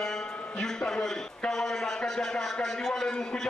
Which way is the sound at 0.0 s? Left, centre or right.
Centre.